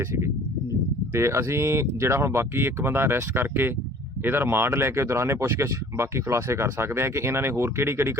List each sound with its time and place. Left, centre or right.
1.1 s speech: right